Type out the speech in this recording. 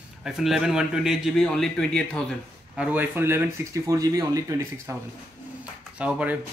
iPhone 11 128 GB only 28,000 আৰু iPhone 11 64 GB only 26,000। চাব পাৰে।